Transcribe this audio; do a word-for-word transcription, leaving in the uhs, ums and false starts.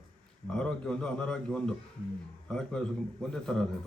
ಆರೋಗ್ಯ ಒಂದು, ಅನಾರೋಗ್ಯ ಒಂದು, ರಾಜ್ಕುಮಾರ್ ಸುಖ ಒಂದೇ ಥರ ಅದು.